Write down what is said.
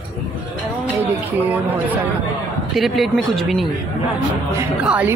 ये देखिए बहुत सारे। तेरे प्लेट में कुछ भी नहीं है, खाली।